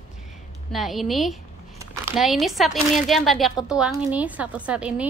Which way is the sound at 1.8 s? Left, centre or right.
Centre.